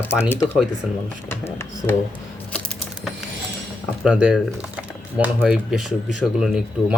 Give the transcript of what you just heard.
পানি তো খাওয়াইতেছেন মানুষকে, হ্যাঁ। সো আপনাদের মনে হয় বিষয়গুলো নিয়ে একটু।